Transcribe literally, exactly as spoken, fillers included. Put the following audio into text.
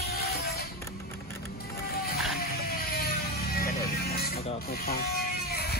แล้วก็ข้างๆ